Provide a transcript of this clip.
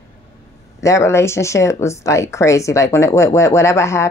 That relationship was like crazy. Like when whatever happened.